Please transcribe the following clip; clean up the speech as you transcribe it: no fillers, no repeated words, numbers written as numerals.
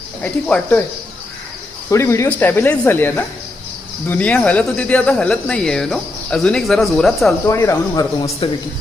I think वाटतोय थोडी video स्टॅबिलाइज झाली आहे ना. दुनिया हलत होती ती आता हलत नाही आहे. अजून एक जरा जोरात चालतो आणि राऊंड मारतो मस्तपैकी.